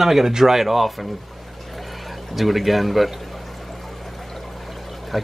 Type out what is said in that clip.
Now I got to dry it off and do it again, but I